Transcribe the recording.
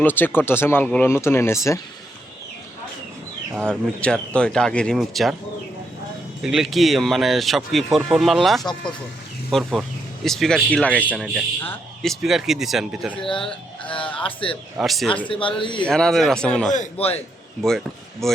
Check করতেছে, মালগুলো নতুন এনেছে। আর মিক্সচার তো এটা আগেরই মিক্সচার। এগুলো কি মানে সব কি 4-4 মাল না? সব 4-4। 4-4। স্পিকার কি লাগাইছেন এটা? হ্যাঁ। স্পিকার কি দিছেন ভিতরে? আরসি। আরসি। আরসি। এনআরের আছে মনে হয়। বয়। বই। বই।